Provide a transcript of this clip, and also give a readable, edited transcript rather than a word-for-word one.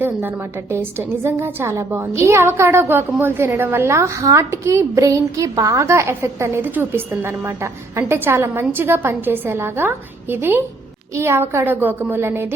ఉందన్నమాట. టేస్ట్ నిజంగా చాలా బాగుంది. ఈ అవకాడో గ్వాకమోల్ తినడం వల్ల హార్ట్ కి, బ్రెయిన్ కి బాగా ఎఫెక్ట్ అనేది చూపిస్తుంది అనమాట. అంటే చాలా మంచిగా పనిచేసేలాగా ఇది ఈ అవకాడో గ్వాకమోల్ అనేది.